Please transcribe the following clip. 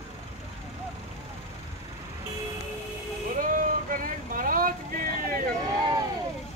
बोलो गणेश महाराज की.